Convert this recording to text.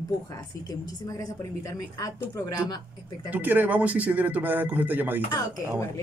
Empuja. Así que muchísimas gracias por invitarme a tu programa espectacular. ¿Tú quieres? Vamos a decir si en directo me dejas coger esta llamadita. Ah, ok, vale.